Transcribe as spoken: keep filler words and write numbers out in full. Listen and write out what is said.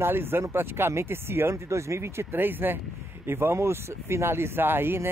Finalizando praticamente esse ano de dois mil e vinte e três, né? E vamos finalizar aí, né?